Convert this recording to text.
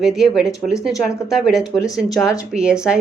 ત્રિવેદીએ વેડચ પોલીસને જાણ કરતા વેડચ police in charge PSI.